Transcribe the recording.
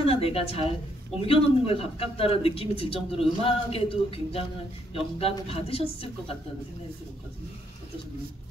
내가 잘 옮겨놓는 거에 가깝다라는 느낌이 들 정도로 음악에도 굉장한 영감을 받으셨을 것 같다는 생각이 들었거든요. 어떠셨나요?